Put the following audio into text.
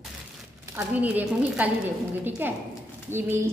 अभी नहीं देखूंगी, कल ही देखूंगी, ठीक है। ये मेरी।